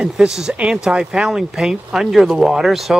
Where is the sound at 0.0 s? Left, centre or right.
Centre.